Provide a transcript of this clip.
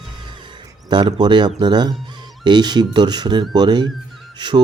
তারপরে আপনারা এই শিব দর্শনের পরেই।